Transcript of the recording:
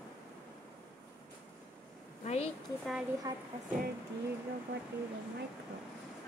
Mari kita lihat hasil di robot Lilo Micro.